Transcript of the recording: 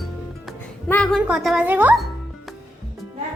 মা, এখন কত বাজে গো?